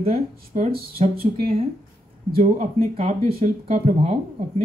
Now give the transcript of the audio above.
हृदय स्पर्श छप चुके हैं, जो अपने काव्य शिल्प का प्रभाव अपने।